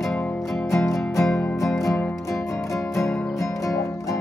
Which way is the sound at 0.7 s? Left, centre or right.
Left.